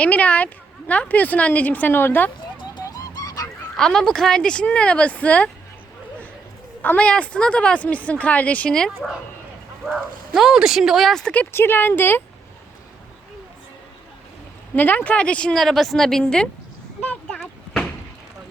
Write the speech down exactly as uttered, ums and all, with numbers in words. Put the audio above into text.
Emir Alp, ne yapıyorsun anneciğim sen orada? Ama bu kardeşinin arabası. Ama yastığına da basmışsın kardeşinin. Ne oldu şimdi? O yastık hep kirlendi. Neden kardeşinin arabasına bindin?